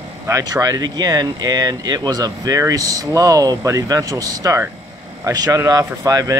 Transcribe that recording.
I tried it again, and it was a very slow but eventual start. I shut it off for 5 minutes.